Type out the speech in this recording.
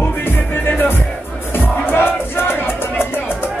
Who be dipping in the, you know what I'm saying?